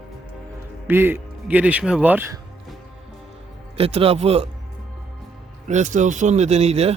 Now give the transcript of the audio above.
Bir gelişme var. Etrafı restorasyon nedeniyle.